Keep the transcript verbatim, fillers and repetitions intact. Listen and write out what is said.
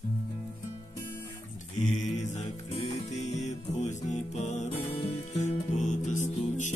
Двери закрытые поздней порой, кто-то стучит.